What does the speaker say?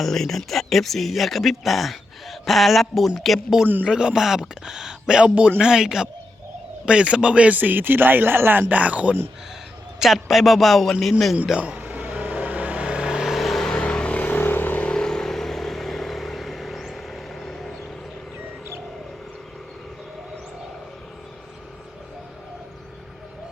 เลยนะจ๊ะ FC อย่ากระพริบตา พารับบุญเก็บบุญแล้วก็พา ไปเอาบุญให้กับ เปรตสัมภเวสีที่ไล่ละลานด่าคน จัดไปเบาๆวันนี้หนึ่งดอก